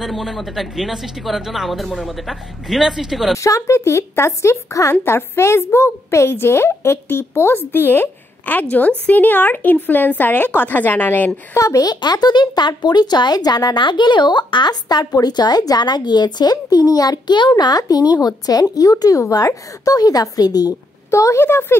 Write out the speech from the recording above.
মনের মধ্যে একটা ঘৃণা সৃষ্টি করার জন্য, আমাদের মনের মধ্যে একটা ঘৃণা সৃষ্টি করার। সম্প্রতি তাসরিফ খান তার ফেসবুক পেজে একটি পোস্ট দিয়ে একজন সিনিয়র ইনফ্লুয়েন্সারের কথা জানালেন। তবে এতদিন তার পরিচয় জানা না গেলেও আজ তার পরিচয় জানা গিয়েছে। তিনি আর কেউ না, তিনি হচ্ছেন ইউটিউবার তৌহিদ আফ্রিদি। তৌহিদ আফ্রিদি।